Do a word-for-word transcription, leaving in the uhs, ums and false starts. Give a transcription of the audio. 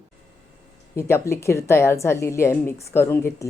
इथे आपली खीर तयार झालेली आहे, मिक्स करून घेतली.